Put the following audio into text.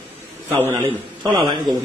စာဝင်လာလိမ့်မယ်။ 6လပိုင်းအကုန်